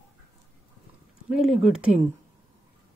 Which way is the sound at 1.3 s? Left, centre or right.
Centre.